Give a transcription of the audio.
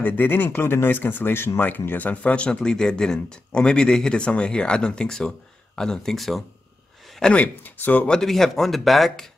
They didn't include the noise cancellation mic, Ninjas. Unfortunately, they didn't. Or maybe they hid it somewhere here. I don't think so. I don't think so. Anyway, so what do we have on the back?